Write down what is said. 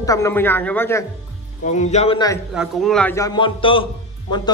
450.000 nha bác nha. Còn dao bên này là cũng là dao Monster. Monster.